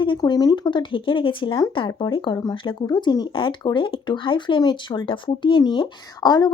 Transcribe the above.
থেকে 20 মিনিট মতো ঢেকে রেখেছিলাম। তারপরে গরম মশলা গুঁড়ো, চিনি অ্যাড করে একটু হাই ফ্লেমে ঝোলটা ফুটিয়ে নিয়ে অল।